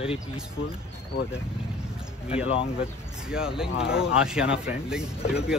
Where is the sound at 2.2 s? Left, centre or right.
Centre.